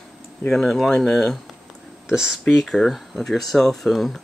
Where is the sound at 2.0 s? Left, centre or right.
Centre.